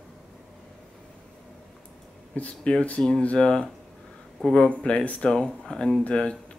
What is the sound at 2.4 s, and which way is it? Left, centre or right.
Speech, left.